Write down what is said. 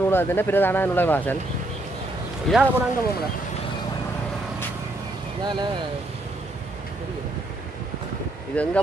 நூலகத்தின் பிரதான நுழைவாசல். இதால் போனால் அங்கே போகல, இதால் இது எங்கே?